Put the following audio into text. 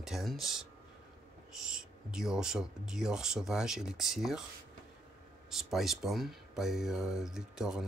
Intense, Dior Sauvage Elixir, Spice Bomb by Victor.